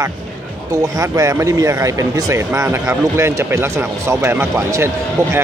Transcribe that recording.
ตัวฮาร์ดแวร์ไม่ได้มีอะไรเป็นพิเศษมากนะครับ ลูกเล่นจะเป็นลักษณะของซอฟต์แวร์มากกว่าอย่างเช่นพวก